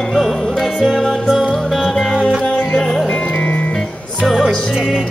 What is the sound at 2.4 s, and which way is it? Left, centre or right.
Music, centre.